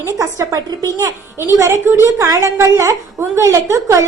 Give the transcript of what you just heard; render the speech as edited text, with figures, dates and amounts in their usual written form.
கஷ்டப்பட்டிருப்பீங்க. இனி வரக்கூடிய காலங்கள்ல உங்களுக்கு